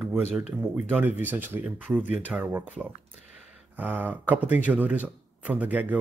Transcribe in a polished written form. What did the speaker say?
Wizard, and what we've done is we essentially improved the entire workflow. A couple things you'll notice from the get-go.